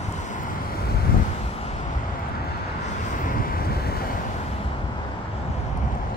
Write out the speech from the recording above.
(no speech)